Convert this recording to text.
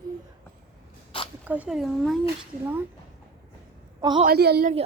Arkadaşlar yanımdan geçti lan. Aha Ali Aliler.